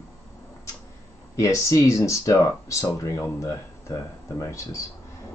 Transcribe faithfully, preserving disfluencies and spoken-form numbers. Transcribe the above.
E S Cs and start soldering on the, the, the motors.